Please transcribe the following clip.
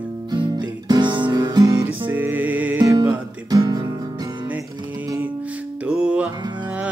तेरी तस्वीर से बातें बनती नहीं। तो आ।